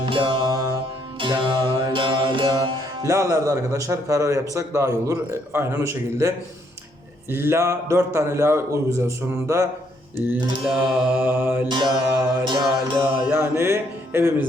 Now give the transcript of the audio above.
La, la, la, la. La'larda arkadaşlar karar yapsak daha iyi olur. Aynen o şekilde. La, 4 tane la uygulayacağız sonunda. La, la, la, la. Yani hepimiz.